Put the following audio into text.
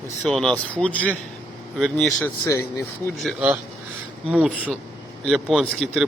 Ось у нас Fuji. Верніше, цей не Fuji, а Муцу. Японський 3.